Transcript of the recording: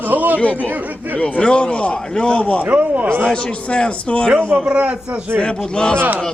Любо, Любо, Любо. Значить, все в сторону. Люба, братця, жить. Все, будь ласка.